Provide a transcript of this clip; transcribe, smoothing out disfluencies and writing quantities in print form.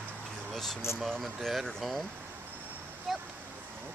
Do you listen to Mom and Dad at home? Yep.